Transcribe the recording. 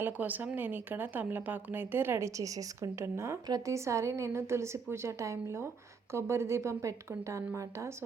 కోసం నేను ఇక్కడ తమలపాకునైతే రెడీ చేసేసుకుంటున్నా. ప్రతిసారి నేను తులసి పూజ టైంలో కొబ్బరి దీపం పెట్టుకుంటా అనమాట. సో.